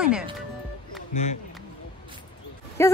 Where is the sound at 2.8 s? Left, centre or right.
Centre.